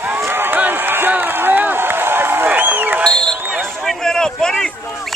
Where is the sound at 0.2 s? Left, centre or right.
Right.